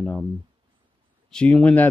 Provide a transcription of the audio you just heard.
She didn't win that.